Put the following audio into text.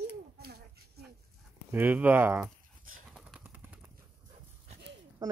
Hyvä.